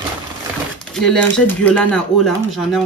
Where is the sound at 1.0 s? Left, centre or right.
Centre.